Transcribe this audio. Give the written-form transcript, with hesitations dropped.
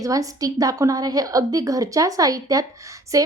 Schezwan stick दाखवणार आहे. अगदी घरच्या साहित्यात सेम.